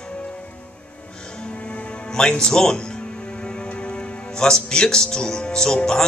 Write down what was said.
Mein Sohn, was birgst du so bang?